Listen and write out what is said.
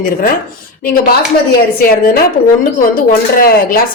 இருக்கிறேன். நீங்கள் பாஸ்மதி அரிசியாக இருந்ததுன்னா இப்போ ஒன்றுக்கு வந்து 1.5 கிளாஸ்.